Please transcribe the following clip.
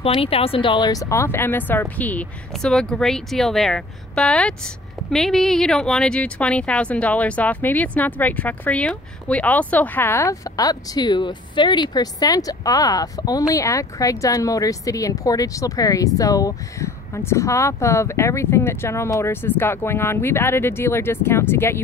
$20,000 off MSRP. So a great deal there. But maybe you don't want to do $20,000 off. Maybe it's not the right truck for you. We also have up to 30% off only at Craig Dunn Motor City in Portage la Prairie. So on top of everything that General Motors has got going on, we've added a dealer discount to get you